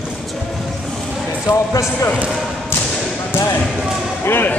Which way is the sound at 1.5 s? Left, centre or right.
Left.